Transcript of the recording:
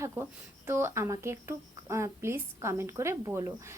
থাকো তো আমাকে একটু প্লিজ কমেন্ট করে বলো।